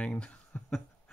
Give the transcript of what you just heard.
Ainda.